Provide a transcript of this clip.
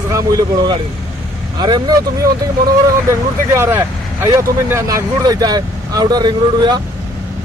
কাম হইলে বড় গাড়ি। আর এমনিও তুমি অন্তত মনে করো এখন বেঙ্গলোর থেকে আর আইয়া তুমি নাগপুর যাইতাই outer ring road হইয়া।